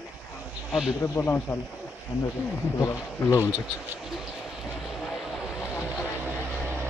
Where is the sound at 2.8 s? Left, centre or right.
Left.